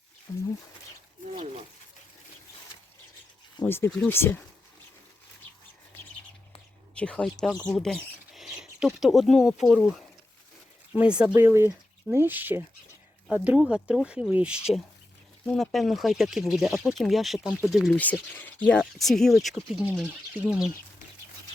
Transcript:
Ну, ось дивлюся, чи хай так буде. Тобто одну опору ми забили нижче, а друга трохи вище. Ну, напевно, хай так і буде. А потім я ще там подивлюся. Я цю гілочку підніму.